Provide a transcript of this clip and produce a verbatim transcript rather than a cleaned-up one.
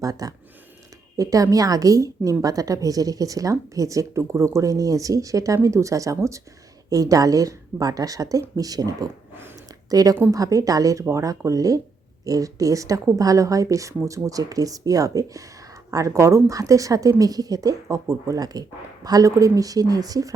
পাতা। এটা আমি আগেই নিম পাতাটা ভেজে রেখেছিলাম, ভেজে একটু গুঁড়ো করে নিয়েছি, সেটা আমি দু চা চামচ এই ডালের বাটার সাথে মিশিয়ে নেব। তো এরকমভাবে ডালের বড়া করলে এর টেস্টটা খুব ভালো হয়, বেশ মুচমুচে ক্রিস্পি হবে, আর গরম ভাতের সাথে মেখে খেতে অপূর্ব লাগে। ভালো করে মিশিয়ে নিয়েছি।